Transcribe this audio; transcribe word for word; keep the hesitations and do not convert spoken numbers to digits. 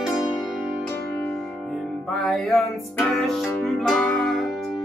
In Bayerns bestem Blatt.